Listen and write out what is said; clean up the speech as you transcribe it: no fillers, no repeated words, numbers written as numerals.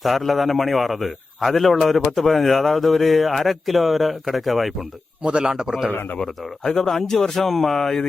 தாரில் தானே மணி வாரது. அதில் உள்ள ஒரு 10-15, அதாவது ஒரு அரை கிலோ வரை கிடைக்க வாய்ப்புண்டு. முதல் ஆண்டை பொறுத்தவரை. ஆண்டை பொறுத்தவரை. அதுக்கப்புறம் 5 வருஷம் இது.